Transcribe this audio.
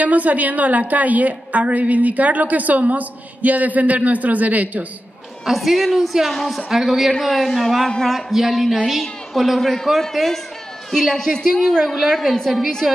Saliendo a la calle a reivindicar lo que somos y a defender nuestros derechos. Así denunciamos al gobierno de Navarra y al INAI por los recortes y la gestión irregular del servicio.